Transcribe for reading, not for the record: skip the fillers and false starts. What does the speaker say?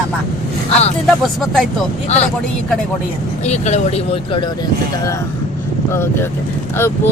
ಅಮ್ಮ. ಅಲ್ಲಿಂದ ಬಸ್ ಬರ್ತಾಯಿತ್ತು, ಈ ಕಡೆ ಕೊಡಿ, ಈ ಕಡೆ ಕೊಡಿ ಅಂತ. ಈ ಕಡೆ ಹೊಡಿ, ಈ ಕಡೆ ಹೊಡಿ ಅನ್ಸುತ್ತಲ್ಲ. Okay okay.